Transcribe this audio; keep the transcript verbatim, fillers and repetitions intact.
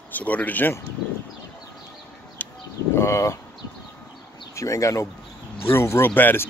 So go to the gym. Uh, if you ain't got no real, real bad